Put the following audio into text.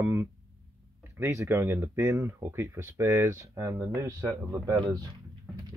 These are going in the bin or keep for spares, and the new set of Labellas.